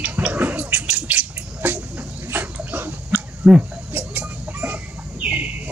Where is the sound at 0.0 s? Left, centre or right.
Centre.